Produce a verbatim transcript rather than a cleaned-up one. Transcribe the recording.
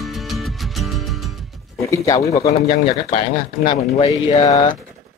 Kính chào quý bà con nông dân và các bạn. Hôm nay mình quay uh,